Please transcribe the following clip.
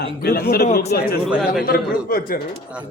వీళ్ళందరూ గ్రూప్ వచ్చేసారు. అందరూ గ్రూప్ వచ్చారు.